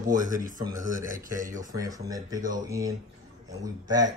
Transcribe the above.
Boy Hoodie from the Hood, aka your friend from that big old end, and we back.